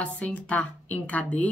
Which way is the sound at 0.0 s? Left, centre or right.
Left.